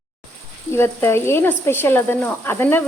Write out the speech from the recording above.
ಇವತ್ತು ಏನು ಸ್ಪೆಷಲ್ ಅದನ್ನು.